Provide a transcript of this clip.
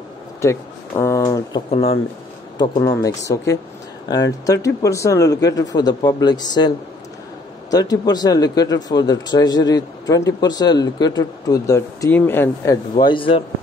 Tokenomics. Okay, and 30% allocated for the public sale, 30% allocated for the treasury, 20% allocated to the team and advisor.